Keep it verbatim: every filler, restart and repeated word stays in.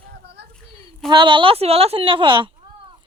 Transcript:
হ্যাঁ, ভালো আছি, ভালো আছেন না?